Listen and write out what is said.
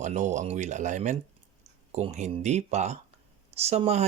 Ano ang wheel alignment? Kung hindi pa, samahan